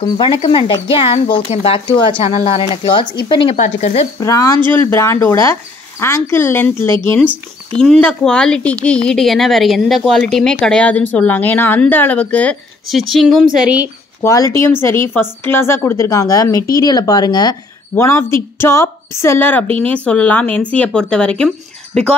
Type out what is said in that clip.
வணக்கம் and again welcome back to our channel Narayana Clothes. இப்போ நீங்கள் பார்த்துக்கிறது பிராஞ்சுல் பிராண்டோட angle length leggings. இந்த குவாலிட்டிக்கு ஈடு என வேறு எந்த குவாலிட்டியுமே கிடையாதுன்னு சொல்லாங்க. ஏன்னா அந்த அளவுக்கு ஸ்டிச்சிங்கும் சரி குவாலிட்டியும் சரி ஃபஸ்ட் கிளாஸாக கொடுத்துருக்காங்க. மெட்டீரியலை பாருங்கள், one of the top seller அப்படின்னே சொல்லலாம் என்சியை பொறுத்த வரைக்கும். Because